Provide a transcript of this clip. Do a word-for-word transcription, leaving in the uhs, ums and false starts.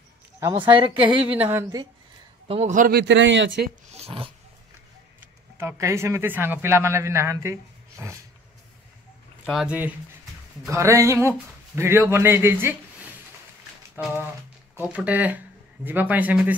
ଆମ ସାହିରେ କେହି ବି ନାହାନ୍ତି, ତ ମୁଁ ଘର ଭିତରେ ହିଁ ଅଛି। ତ କେହି ସେମିତି ସାଙ୍ଗ ପିଲାମାନେ ବି ନାହାନ୍ତି। ତ ଆଜି ଘରେ ହିଁ ମୁଁ ଭିଡ଼ିଓ ବନେଇ ଦେଇଛି। ତ କୋଉ ପଟେ ଯିବା ପାଇଁ ସେମିତି।